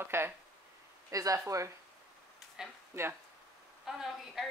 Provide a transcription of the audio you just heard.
Okay. Is that for Him? Yeah. Oh no, I